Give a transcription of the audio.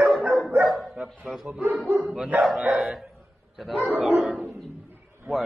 来铺个草皮。我拿出来，叫它搁这。